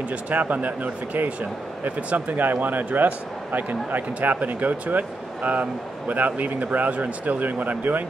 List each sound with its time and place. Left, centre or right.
0.3 s speech: right